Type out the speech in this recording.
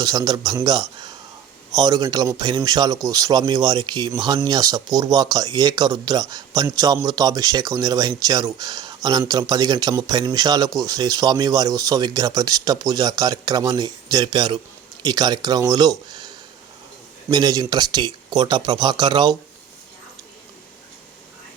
సందర్భంగా 6:30 స్వామివారికి మహాన్యాస పూర్వక ఏకరుద్ర పంచామృతాభిషేకం నిర్వహించారు. అనంతరం 10:30 శ్రీ స్వామివారి ఉత్సవ విగ్రహ ప్రతిష్ఠ పూజా కార్యక్రమాన్ని జరిపారు. ఈ కార్యక్రమంలో మేనేజింగ్ ట్రస్టీ కోట ప్రభాకర్ రావు.